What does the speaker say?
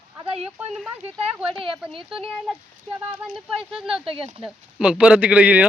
आता हे कोण माझी काय घोडे आहे, पण इथून यायला त्या बाबांनी पैसेच नव्हतं घेतलं. मग परत तिकडे गेली ना.